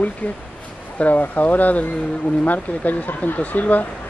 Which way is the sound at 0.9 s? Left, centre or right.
Left.